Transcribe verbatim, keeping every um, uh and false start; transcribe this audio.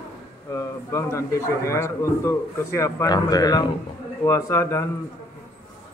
Bank dan B P R untuk kesiapan menjelang puasa dan.